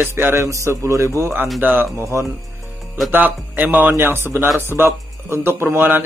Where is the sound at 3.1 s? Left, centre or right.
Right.